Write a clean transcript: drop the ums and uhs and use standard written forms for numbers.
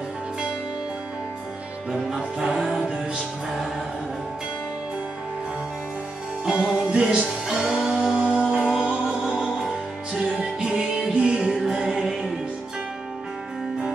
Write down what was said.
But my Father's proud. On this altar here he lays.